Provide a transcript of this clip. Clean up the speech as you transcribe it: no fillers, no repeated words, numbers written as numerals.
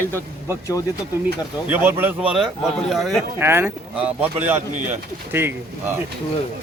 तो बकचोदी तो तुम ही करते हो. ये बहुत बड़े सुअर है, बहुत बढ़िया है. है ना? हाँ, बहुत बढ़िया आदमी है. ठीक है. हाँ.